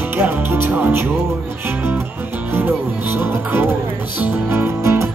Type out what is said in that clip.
Check out Guitar George, he knows all the chords.